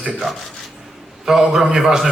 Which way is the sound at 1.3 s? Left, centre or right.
Centre.